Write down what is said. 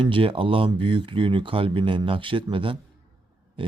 Önce Allah'ın büyüklüğünü kalbine nakşetmeden.